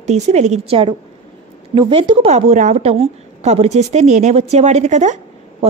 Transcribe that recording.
తీసి వెలిగించాడు. నువ్వెందుకు బాబు రావటం? కబురు చేస్తే నేనే వచ్చేవాడిని కదా.